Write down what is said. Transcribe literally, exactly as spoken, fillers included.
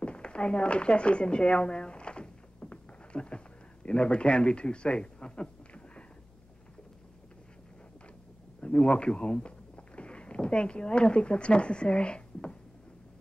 I know, but Jesse's in jail now. You never can be too safe. Let me walk you home. Thank you. I don't think that's necessary.